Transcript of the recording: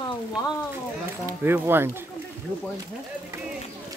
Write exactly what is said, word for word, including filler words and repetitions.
View point. View point है।